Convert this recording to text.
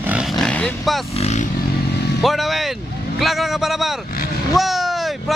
Impas. For the win. Klaklang Barabar. Way!